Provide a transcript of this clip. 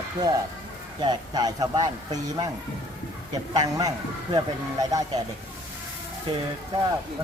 เพื่อแจกจ่ายชาวบ้านฟรีมั่ง เก็บตังค์มั่ง เพื่อเป็นรายได้แก่เด็ก คือก็